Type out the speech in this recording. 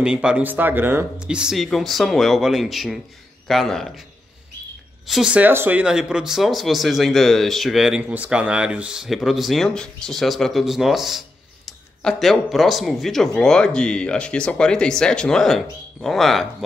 Também para o Instagram e sigam Samuel Valentim Canário. Sucesso aí na reprodução, se vocês ainda estiverem com os canários reproduzindo. Sucesso para todos nós. Até o próximo videovlog. Acho que esse é o 47, não é? Vamos lá.